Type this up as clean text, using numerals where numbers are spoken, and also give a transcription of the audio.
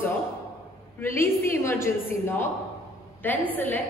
Off, release the emergency knob, then select.